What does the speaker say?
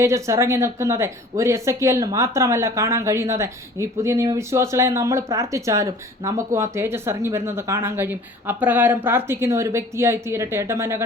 തേജസ് ഇറങ്ങി നിൽക്കുന്നത് ഒരു എസക്കിയേലിന് മാത്രമല്ല കാണാൻ കഴിയുന്നത്. ഈ പുതിയ നിയമവിശ്വാസികളെ നമ്മൾ പ്രാർത്ഥിച്ചാലും നമുക്കും ആ തേജസ് ഇറങ്ങി വരുന്നത് കാണാൻ കഴിയും. അപ്രകാരം പ്രാർത്ഥിക്കുന്ന ഒരു വ്യക്തിയായി തീരട്ടെ. എടമന.